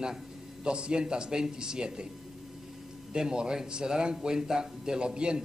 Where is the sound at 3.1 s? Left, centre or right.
Centre.